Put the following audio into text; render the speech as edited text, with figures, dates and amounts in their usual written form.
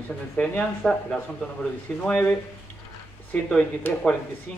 De Enseñanza, el asunto número 19, 123-45.